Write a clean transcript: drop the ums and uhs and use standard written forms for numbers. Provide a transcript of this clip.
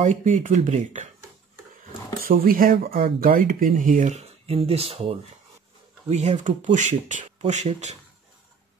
Might be it will break. So we have a guide pin here in this hole. We have to push it.